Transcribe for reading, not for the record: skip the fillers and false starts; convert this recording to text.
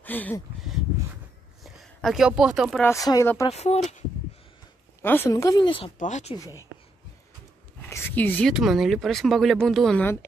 Aqui é o portão pra sair lá pra fora. Nossa, eu nunca vi nessa parte, velho. Que esquisito, mano. Ele parece um bagulho abandonado.